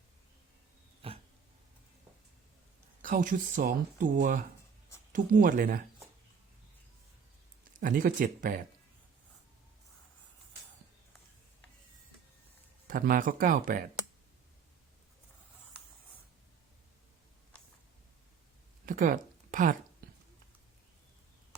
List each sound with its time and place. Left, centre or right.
1.0 s dog: right
3.0 s speech: right
7.8 s speech: right
12.9 s speech: right
18.9 s speech: right
20.0 s a sound: right